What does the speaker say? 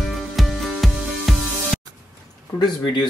Today's video